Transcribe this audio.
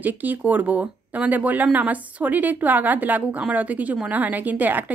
যে কী করব। তোমাদের বললাম না, আমার শরীরে একটু আঘাত লাগুক আমার অত কিছু মনে হয় না, কিন্তু একটা